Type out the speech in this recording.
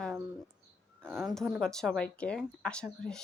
ধন্যবাদ সবাইকে। আশা করি।